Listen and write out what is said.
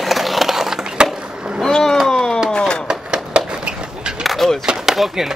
Oh, that was fucking